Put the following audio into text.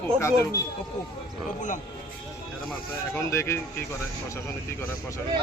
এখন দেখি কি করে প্রশাসন, কি করে প্রশাসন।